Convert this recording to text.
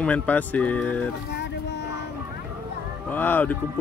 Main pasir. Wow, dikumpul.